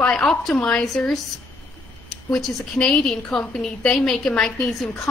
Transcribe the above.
Bioptimizers, which is a Canadian company, they make a magnesium